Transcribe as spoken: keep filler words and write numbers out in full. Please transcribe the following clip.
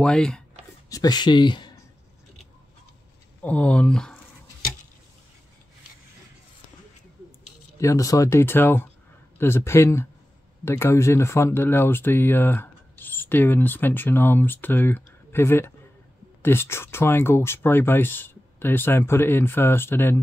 Way, especially on the underside detail. There's a pin that goes in the front that allows the uh, steering and suspension arms to pivot. This tr triangle spray base, they're saying put it in first and then